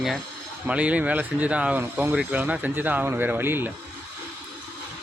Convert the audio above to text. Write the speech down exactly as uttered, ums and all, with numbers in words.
மழையிலையும் வேலை செஞ்சு தான் ஆகணும். கான்கிரீட் வேலைனா செஞ்சு தான் ஆகணும், வேறு வழி இல்லை.